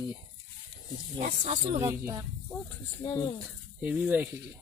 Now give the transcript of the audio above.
Heavy bike.